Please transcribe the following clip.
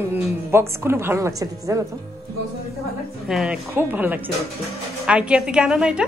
বক্সগুলো ভালো লাগছে দেখতে, জানো তো? হ্যাঁ, খুব ভালো লাগছে দেখতে। আইকিয়া থেকে আনা না এটা?